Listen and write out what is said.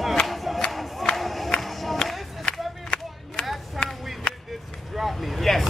This is very important. Last time we did this, he dropped me. Yes.